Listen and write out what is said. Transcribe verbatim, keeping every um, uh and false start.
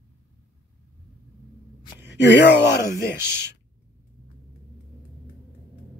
You hear a lot of this.